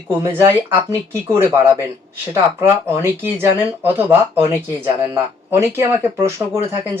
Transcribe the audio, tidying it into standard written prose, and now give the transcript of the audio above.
কমে যায় আপনি কি করে বাড়াবেন সেটা আপনারা অনেকেই জানেন অথবা অনেকেই জানেন না। অনেকেই আমাকে প্রশ্ন করে থাকেন।